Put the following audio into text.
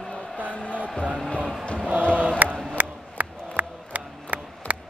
Tanno, tanno, oh, tanno.